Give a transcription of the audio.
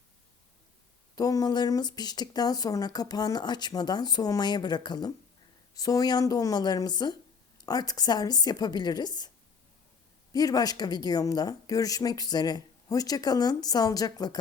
Dolmalarımız piştikten sonra kapağını açmadan soğumaya bırakalım. Soğuyan dolmalarımızı artık servis yapabiliriz. Bir başka videomda görüşmek üzere. Hoşça kalın, sağlıcakla kalın.